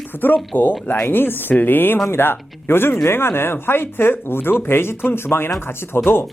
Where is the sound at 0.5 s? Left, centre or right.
Left.